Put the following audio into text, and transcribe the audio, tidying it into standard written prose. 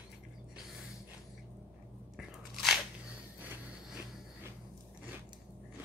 (no speech)